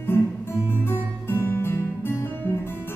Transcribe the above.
(no speech)